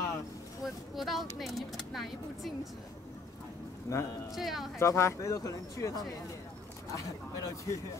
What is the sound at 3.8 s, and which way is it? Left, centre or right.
Speech, left.